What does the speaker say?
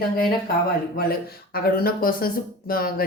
విధంగా అయినా కావాలి. వాళ్ళు అక్కడ ఉన్న పర్సన్స్.